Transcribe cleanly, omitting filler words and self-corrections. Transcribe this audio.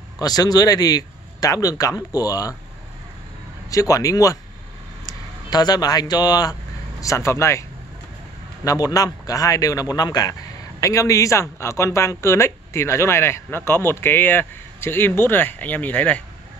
Còn xuống dưới đây thì 8 đường cắm của chiếc quản lý nguồn. Thời gian bảo hành cho sản phẩm này là 1 năm, cả hai đều là 1 năm cả. Anh em lưu ý rằng ở con vang Connect thì ở chỗ này này nó có một cái chữ input này, anh em nhìn thấy đây.